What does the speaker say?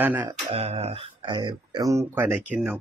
A 'yan kwanakin nan.